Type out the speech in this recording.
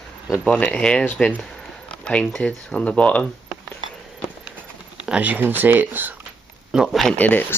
The bonnet here has been painted on the bottom. As you can see, it's not painted, it's